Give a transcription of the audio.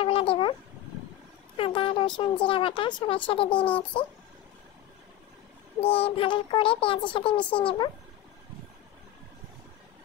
দেব। আদা, রসুন, জিরা বাটা সব একসাথে দিয়ে নিয়েছি। দিয়ে ভালো করে পেঁয়াজের সাথে মিশিয়ে নেব।